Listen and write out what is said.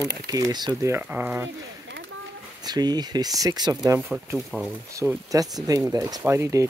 A case, so there are 3, 6 of them for £2. So that's the thing, the expiry date.